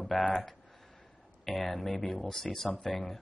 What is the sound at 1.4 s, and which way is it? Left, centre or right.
Speech, centre.